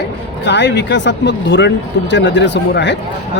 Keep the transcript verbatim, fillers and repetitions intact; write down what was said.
काय विकासात्मक धोरण तुमच्या नजरेसमोर आहेत?